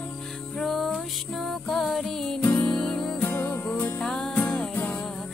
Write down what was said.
প্রশ্ন করে নীল ধ্রুব তারা।